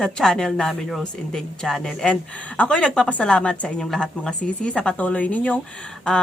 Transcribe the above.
Sa channel namin, Rose and Dave Channel. And ako'y nagpapasalamat sa inyong lahat, mga sisi, sa patuloy ninyong